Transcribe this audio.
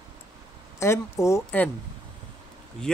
MON।